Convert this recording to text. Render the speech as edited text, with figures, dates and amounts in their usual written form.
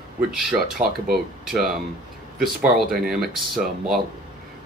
which talk about the spiral dynamics model.